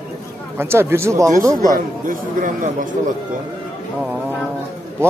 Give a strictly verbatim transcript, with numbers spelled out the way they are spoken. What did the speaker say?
Канча, бир жыл багылдыбы булар? беш жүз граммдан башталат да.